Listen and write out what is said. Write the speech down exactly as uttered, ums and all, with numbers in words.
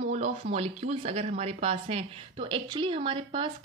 Mole of molecules अगर हमारे पास हैं तो एक्चुअली हमारे पास।